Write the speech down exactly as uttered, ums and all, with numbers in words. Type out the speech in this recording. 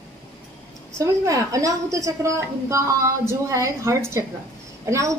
समझ में आया? अनाहुत चक्र उनका जो है हार्ट चक्र, अनाहुत।